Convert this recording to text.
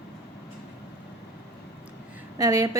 நிறைய பேர்.